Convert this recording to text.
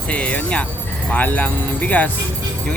Kasi yun nga, mahal lang bigas. Yung